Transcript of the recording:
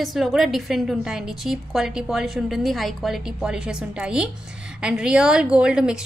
లో కూడా డిఫరెంట్ ఉంటాయండి. Cheap quality polish ఉంటుంది, high quality polishes ఉంటాయి. And real gold mix.